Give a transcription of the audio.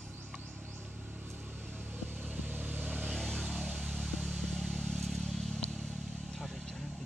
ថតឲ្យចាំ។